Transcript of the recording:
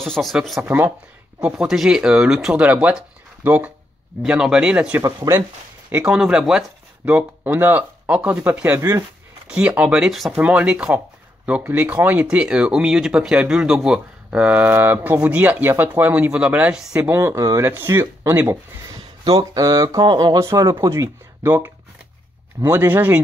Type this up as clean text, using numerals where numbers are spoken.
Ce sens-là tout simplement, pour protéger le tour de la boîte. Donc bien emballé, là-dessus il n'y a pas de problème. Et quand on ouvre la boîte, donc on a encore du papier à bulles qui emballait tout simplement l'écran. Donc l'écran il était au milieu du papier à bulles, donc voilà. Pour vous dire, il n'y a pas de problème au niveau de l'emballage, c'est bon, là-dessus on est bon. Donc quand on reçoit le produit, donc moi déjà j'ai une